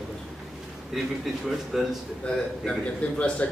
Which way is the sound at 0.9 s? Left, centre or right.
Centre.